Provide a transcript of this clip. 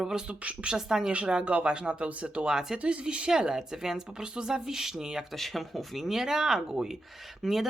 Po prostu przestaniesz reagować na tę sytuację. To jest wisielec, więc po prostu zawiśnij, jak to się mówi. Nie reaguj. Nie.